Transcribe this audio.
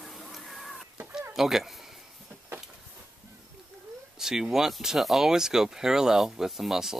Okay. So you want to always go parallel with the muscle.